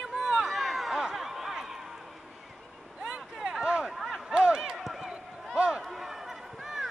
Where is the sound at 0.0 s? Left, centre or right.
Centre.